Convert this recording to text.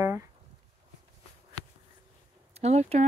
I looked around.